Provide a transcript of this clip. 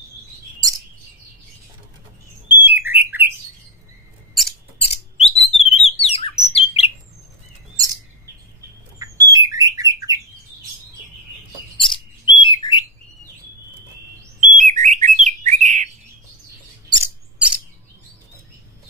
(no speech)